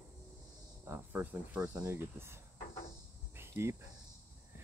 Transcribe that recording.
First things first, I need to get this peep.